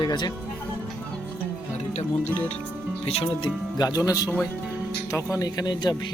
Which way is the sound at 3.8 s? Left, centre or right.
Left.